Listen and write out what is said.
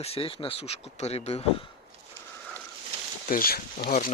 Я їх на сушку перебив. Теж гарно.